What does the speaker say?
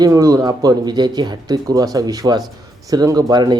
मिळून आपण विजयाची हॅट्रिक करू असा विश्वास श्रीरंग बारणे.